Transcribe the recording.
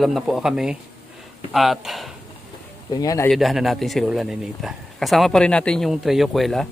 Na po kami. At yun nga, naayudahan na natin si Lola Nenita. Kasama pa rin natin yung Trio Kwela.